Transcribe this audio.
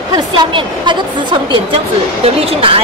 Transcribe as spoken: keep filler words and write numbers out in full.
还有下面还有个支撑点，这样子给力去拿。